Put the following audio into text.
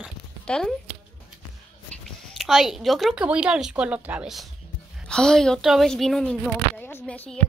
Ay, yo creo que voy a ir a la escuela otra vez. Ay, otra vez vino mi novia. Ya me sigue.